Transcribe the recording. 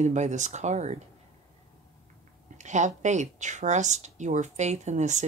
By this card. Have faith. Trust your faith in this